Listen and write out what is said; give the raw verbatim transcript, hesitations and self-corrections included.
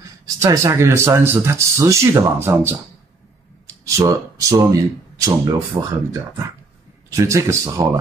再下个月三十，它持续的往上涨，说说明肿瘤负荷比较大，所以这个时候呢。